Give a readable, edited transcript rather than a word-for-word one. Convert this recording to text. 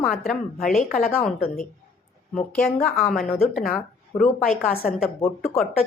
మాత్రం భలే కళగా ఉంటుంది. ముఖ్యంగా ఆమె నుదుటిన రూపాయి కాసంత బొట్టు.